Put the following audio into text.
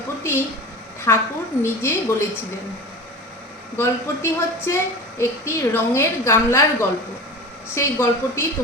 গল্পটি ঠাকুর নিজে বলেছিলেন। গল্পটি হচ্ছে একটি রঙের গামলার গল্প। সেই গল্পটি।